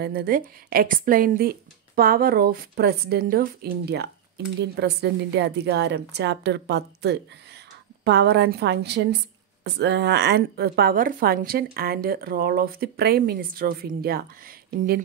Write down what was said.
പറയുന്നത് explain the power of President of India, Indian പ്രസിഡൻറ്റിന്റെ അധികാരം, chapter 10, power and functions and power, function and role of the Prime Minister of India, Indian.